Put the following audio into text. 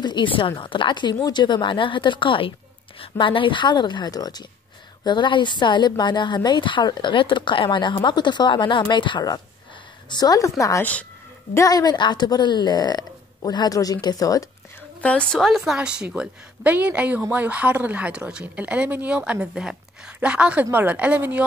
ال E cell طلعت لي موجبة معناها تلقائي، معناها يتحرر الهيدروجين. وإذا طلع لي السالب معناها ما يتحرر، غير تلقائي، معناها ماكو تفاعل، معناها ما يتحرر. سؤال 12، دائما أعتبر والهيدروجين كاثود. فالسؤال 12 يقول: بين أيهما يحرر الهيدروجين، الألمنيوم أم الذهب؟ راح آخذ مرة الألمنيوم.